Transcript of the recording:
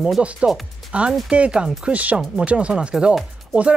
戻すと安定感、クッションもちろんそうなんですけど、おそら